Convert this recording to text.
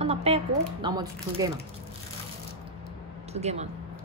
하나 빼고 나머지 두 개만. 두 개만.